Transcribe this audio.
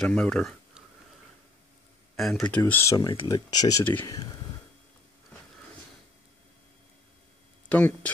A motor and produce some electricity. Don't.